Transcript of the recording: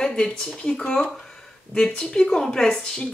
Des petits picots en plastique.